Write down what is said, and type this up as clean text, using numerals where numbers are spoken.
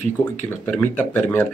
Y que nos permita permear.